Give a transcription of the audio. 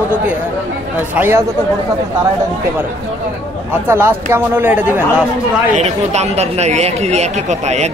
উপযোগী সাইয়া জাতের গরু চাচ্ছেন তারা এটা দিতে পারে। আচ্ছা, লাস্ট কেমন হলে এটা দিবেন লাস্ট? এটা কোনো দাম দর নাই, একই কথা।